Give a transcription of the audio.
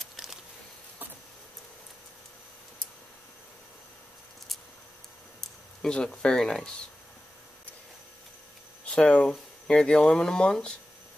These look very nice. So here are the aluminum ones.